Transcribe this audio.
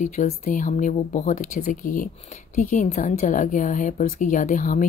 Rituals थे, हमने वो बहुत अच्छे से किए। ठीक है, इंसान चला गया है पर उसकी यादें हमें।